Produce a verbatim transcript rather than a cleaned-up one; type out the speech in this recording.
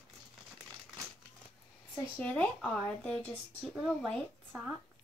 So here they are. They're just cute little white socks.